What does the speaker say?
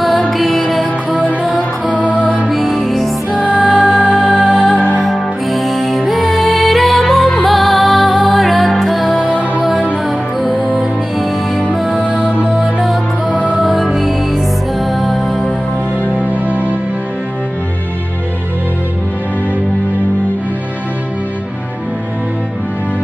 Babwire ko ntako bisa kwibera mu mahoro atangwa nabwo ni mamo ntako bisa.